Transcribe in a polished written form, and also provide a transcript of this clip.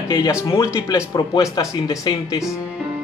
Aquellas múltiples propuestas indecentes.